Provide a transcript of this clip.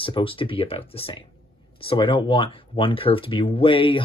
Supposed to be about the same. So I don't want one curve to be way